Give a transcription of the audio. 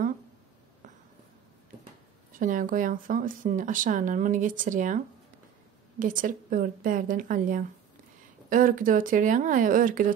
Şony goýaňsoň üstüni aşagyndan muny geçirýäň. Geçirip böwürip bärden alýaň. Örküde oturýaň, aýa örküde.